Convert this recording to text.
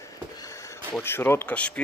Od środka.